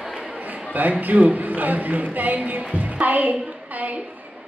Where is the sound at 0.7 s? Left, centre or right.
Right.